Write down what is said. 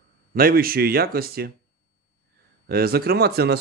Найвищої якості. Зокрема, це у нас